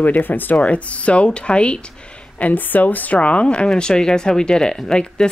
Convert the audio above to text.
To a different store. It's so tight and so strong. I'm going to show you guys how we did it.